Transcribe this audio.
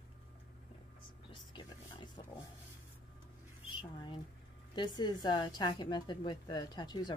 Let's just give it a nice little shine. This is a Tackett method with the Tattoos